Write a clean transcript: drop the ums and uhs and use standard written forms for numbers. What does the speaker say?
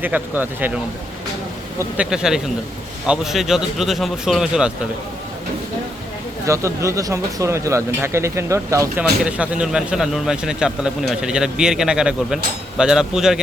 কাজ করা আছে শাড়ির মধ্যে, প্রত্যেকটা শাড়ি সুন্দর। অবশ্যই যত দ্রুত সম্ভব শোরুমে চলে আসতে হবে, যত দ্রুত সম্ভব শোরুমে চলে আসবেন। ঢাকা এলিফেন্ট রোড, গাউসিয়া মার্কেটের সাথে নূর ম্যানশন, আর নূর ম্যানশনের চারতলা পূর্ণিমা শাড়ি। যারা বিয়ের কেনাকাটা করবেন বা যারা পূজার।